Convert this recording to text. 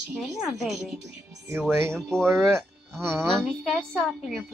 Hang on, baby. You waiting for it? Huh? Mommy's got a softener.